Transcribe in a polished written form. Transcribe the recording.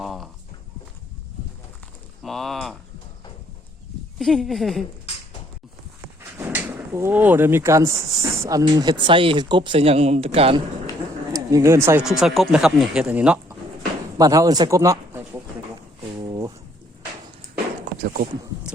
มา โอ้ ได้มีการอันเฮ็ดไส้เฮ็ดกบใส่หยังการ นี่เงินใส่ทุกใส่กบนะครับนี่เฮ็ดอันนี้เนาะ บ้านเฮาเอิ้นใส่กบเนาะ ใส่กบ ใส่กบ โอ้ กบใส่กบ